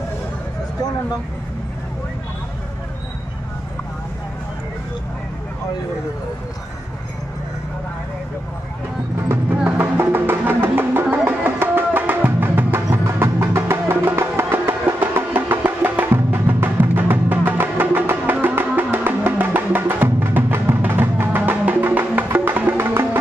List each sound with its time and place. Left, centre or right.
9.7 s music: right